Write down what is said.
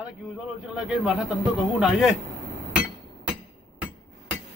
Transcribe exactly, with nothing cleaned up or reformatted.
Ki zo lo ching la ke ma tha tang to ko hu na ye.